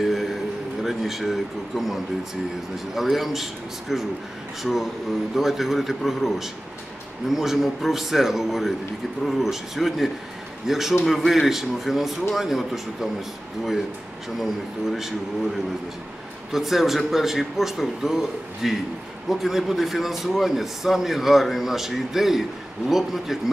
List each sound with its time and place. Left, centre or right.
0.0 s a sound: centre
0.8 s speech: centre
3.0 s a man's voice: centre
5.3 s a man's voice: centre
14.4 s a man's voice: centre
16.5 s a man's voice: centre